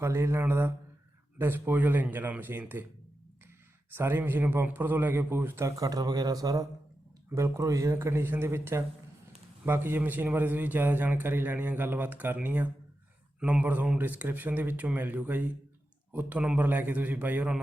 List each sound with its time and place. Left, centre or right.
0.0 s a man's voice: right
3.9 s a man's voice: right
5.6 s speech: right
7.3 s a man's voice: right; by 17.6 s centre